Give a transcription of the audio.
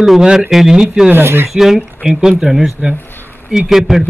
Lugar el inicio de la agresión en contra nuestra y que perduró.